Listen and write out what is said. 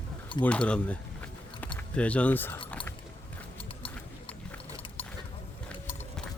물들었네. 대전사.